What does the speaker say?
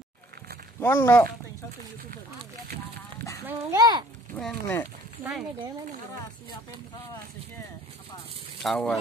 Mono. Mangga. Mene. Mana deh, mana? Kawan.